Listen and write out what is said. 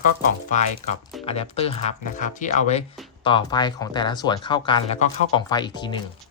ก็กล่องไฟกับอะแดปเตอร์ hub นะครับที่เอาไว้ต่อไฟของแต่ละส่วนเข้ากัน แล้วก็เข้ากล่องไฟอีกทีหนึ่ง